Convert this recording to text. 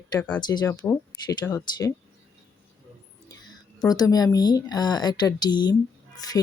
একটা কাজে যাব, সেটা হচ্ছে প্রথমে আমি একটা ডিম।